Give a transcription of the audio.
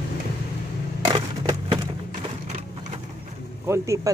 Konti pa.